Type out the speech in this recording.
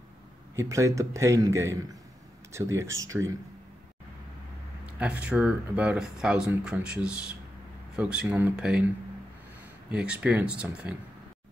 He played the pain game to the extreme. After about 1,000 crunches, focusing on the pain, he experienced something.